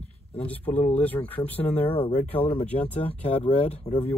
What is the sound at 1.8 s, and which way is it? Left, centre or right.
Speech, left.